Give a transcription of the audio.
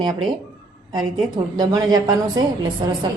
આપણે આ રીતે થોડું દબાણ જ આપવાનું છે, એટલે સરસ.